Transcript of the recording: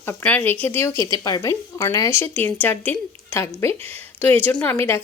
আপনারা রেখে দিয়েও খেতে পারবেন, অনায়াসে 3-4 দিন থাকবে। তো এজন্য আমি